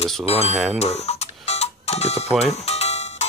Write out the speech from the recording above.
This with one hand, but you get the point.